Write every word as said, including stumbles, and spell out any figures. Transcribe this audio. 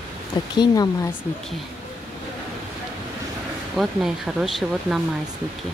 Такие намазники. Вот, мои хорошие, вот намазники.